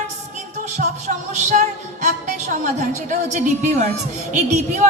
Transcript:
কিন্তু সব সমস্যার একটাই সমাধান, সেটা হচ্ছে ডিপি ওয়ার্কস। এই ডিপি।